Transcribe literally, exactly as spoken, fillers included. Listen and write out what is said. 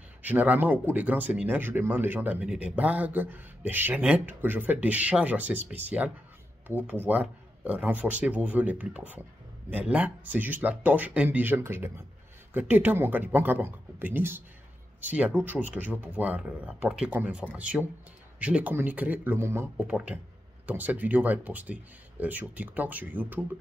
Généralement, au cours des grands séminaires, je demande les gens d'amener des bagues, des chaînettes, que je fais des charges assez spéciales pour pouvoir renforcer vos vœux les plus profonds. Mais là, c'est juste la torche indigène que je demande. Que Teta Mwangadi Banga Banga vous bénisse. S'il y a d'autres choses que je veux pouvoir apporter comme information, je les communiquerai le moment opportun. Donc cette vidéo va être postée sur TikTok, sur YouTube.